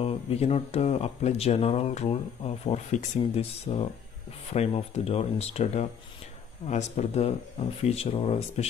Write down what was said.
We cannot apply general rule for fixing this frame of the door. Instead, as per the feature or